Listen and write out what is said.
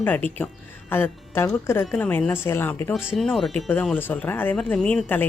அடிக்கும். அதை தவிர்க்கிறதுக்கு நம்ம என்ன செய்யலாம் அப்படின்னு ஒரு சின்ன ஒரு டிப்பு தான் உங்களுக்கு சொல்கிறேன். அதே மாதிரி இந்த மீன் தலை.